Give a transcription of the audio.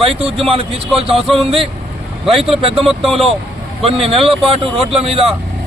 రైతు ఉద్యమాన్ని తీసుకోవాల్సిన అవసరం ఉంది. రైతులు పెద్ద మొత్తంలో కొన్ని నెలల పాటు రోడ్ల మీద